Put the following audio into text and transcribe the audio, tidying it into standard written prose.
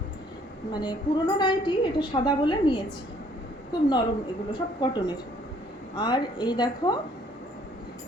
মানে পুরনো নাইটি, এটা সাদা বলে নিয়েছি, খুব নরম, এগুলো সব কটনের। আর এই দেখো।